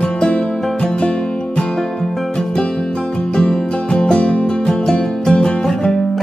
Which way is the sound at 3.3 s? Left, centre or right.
Centre.